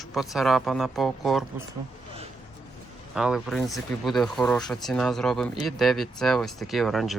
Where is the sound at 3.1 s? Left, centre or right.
Centre.